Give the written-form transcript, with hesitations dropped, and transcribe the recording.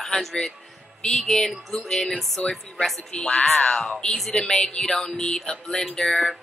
100 vegan, gluten, and soy-free recipes. Wow. Easy to make. You don't need a blender.